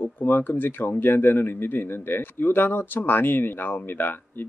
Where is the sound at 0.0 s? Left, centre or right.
Left.